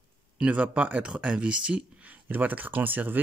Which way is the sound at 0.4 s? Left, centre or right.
Right.